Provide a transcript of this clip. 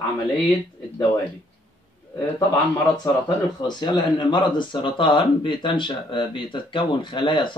عملية الدوالي. طبعا مرض سرطان الخصية، لأن مرض السرطان بتتكون خلايا.